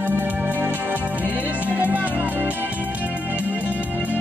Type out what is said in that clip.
E se ne va!